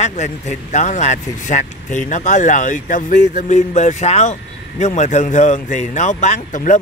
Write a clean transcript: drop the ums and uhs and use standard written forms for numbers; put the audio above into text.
Xác định thịt đó là thịt sạch thì nó có lợi cho vitamin B6, nhưng mà thường thường thì nó bán tùm lum.